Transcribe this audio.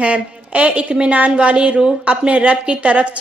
हैं। ए इत्मीनान वाली रूह, अपने रब की तरफ।